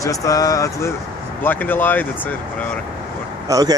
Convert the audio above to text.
Just black in the light, that's it, whatever. Okay.